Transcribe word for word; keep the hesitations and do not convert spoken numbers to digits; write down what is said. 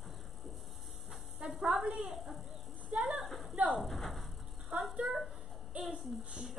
That's probably uh, Stella. No, Hunter is.